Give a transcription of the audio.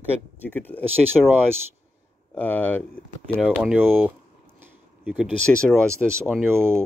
You could accessorize, you know, on your, you could accessorize this on your